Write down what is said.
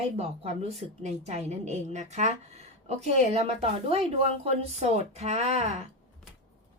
บอกความรู้สึกในใจนั่นเองนะคะ โอเค เรามาต่อด้วยดวงคนโสดค่ะ